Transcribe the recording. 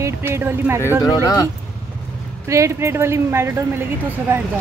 Parade वाली Matador मिलेगी, parade वाली मेटाडोर मिलेगी तो उसमें बैठ जाओ।